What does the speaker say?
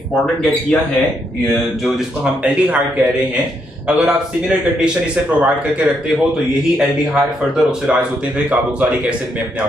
Product gate किया है जो जिसको हम एल्डिहाइड कह रहे हैं, अगर आप सिमिलर कंडीशन इसे प्रोवाइड करके रखते हो तो यही aldehyde further oxidise होते हुए कार्बोक्सिलिक एसिड में अपने आप।